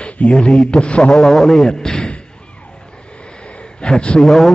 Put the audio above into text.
You need to fall on it. That's the only